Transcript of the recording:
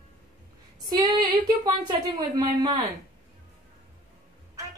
See, you keep on chatting with my man. I